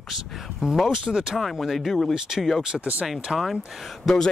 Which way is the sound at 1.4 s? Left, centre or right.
Centre.